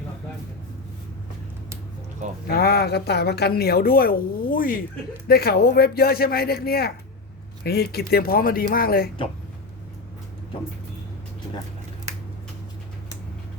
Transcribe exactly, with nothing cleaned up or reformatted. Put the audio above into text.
ก็ อ่ากระต่ายมากันเหนียวด้วยโอ้ยได้ข่าวว่าเว็บเยอะใช่ไหมเด็กเนี่ย นี่กิจเตรียมพร้อมมาดีมากเลย จบ จบ จบแล้ว